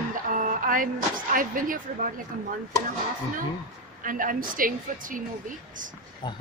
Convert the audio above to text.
I've been here for about like a month and a half now, and I'm staying for 3 more weeks.